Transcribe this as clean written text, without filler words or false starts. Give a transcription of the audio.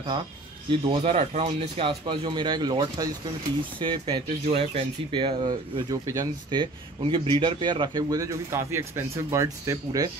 था कि 2018-19 के आसपास जो मेरा एक लॉट था जिसमें मैं 30 से 35 जो है फैंसी पेयर जो पिजन्स थे उनके ब्रीडर पेयर रखे हुए थे, जो कि काफ़ी एक्सपेंसिव बर्ड्स थे पूरे।